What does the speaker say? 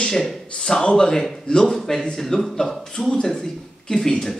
Saubere Luft, weil diese Luft noch zusätzlich gefiltert.